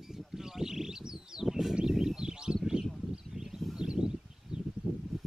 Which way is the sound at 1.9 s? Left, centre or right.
Centre.